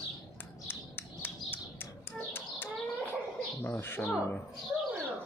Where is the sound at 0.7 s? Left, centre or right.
Left.